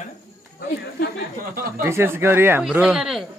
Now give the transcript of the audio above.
विशेष गरी हाम्रो।